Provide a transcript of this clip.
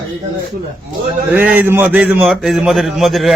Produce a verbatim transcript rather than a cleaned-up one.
এই যে মদ, এই যে মদ, এই যে মদের মদের।